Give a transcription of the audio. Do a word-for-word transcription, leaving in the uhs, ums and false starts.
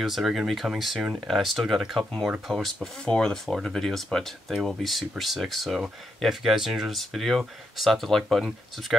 That are gonna be coming soon. I still got a couple more to post before the Florida videos, but they will be super sick. So yeah, if you guys enjoyed this video, slap the like button, subscribe.